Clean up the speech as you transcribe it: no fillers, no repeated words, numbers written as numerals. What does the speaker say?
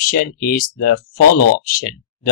Option is the follow option.